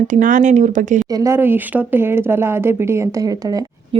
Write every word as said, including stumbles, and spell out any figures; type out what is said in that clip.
ನಾನೇನು ಇವ್ರ ಬಗ್ಗೆ ಎಲ್ಲರೂ ಇಷ್ಟೊತ್ತು ಹೇಳಿದ್ರಲ್ಲ ಅದೇ ಬಿಡಿ ಅಂತ ಹೇಳ್ತಾಳೆ.